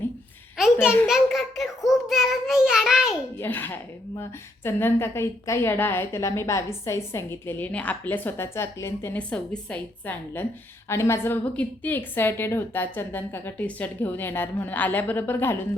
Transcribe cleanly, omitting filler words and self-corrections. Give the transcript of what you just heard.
आणि चंदन काका खूप जरासा येडा आहे. येडा आहे. मग चंदन काका इतका येडा आहे, त्याला मी 22 साईज सांगितलेली आणि आपल्या स्वतःच्या अकलेन त्याने 26 साईजचं आणलं. आणि माझा बाबू किती एक्सायटेड होता चंदन काका टी शर्ट घेऊन येणार म्हणून. आल्याबरोबर घालून.